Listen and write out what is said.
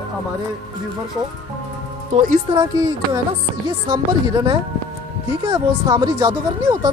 हमारे व्यूवर को। तो इस तरह की जो है ना, ये सांबर हिरन है, ठीक है, वो सामरी जादूगर नहीं होता।